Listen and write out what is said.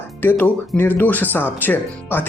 તે તો નિર્દોષ સાપ છે. આથી.